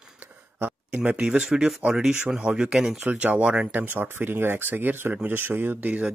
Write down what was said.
In my previous video, I've already shown how you can install Java runtime software in your Exagear. So let me just show you. There is a